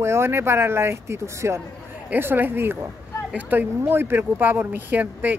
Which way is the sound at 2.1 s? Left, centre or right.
Right.